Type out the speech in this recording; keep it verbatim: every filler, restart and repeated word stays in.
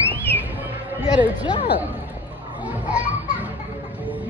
You gotta jump.